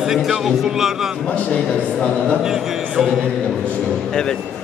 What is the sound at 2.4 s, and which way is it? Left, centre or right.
Speech, centre.